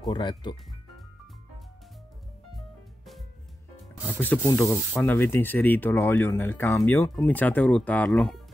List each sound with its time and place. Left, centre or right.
0.1 s speech: centre
4.0 s speech: centre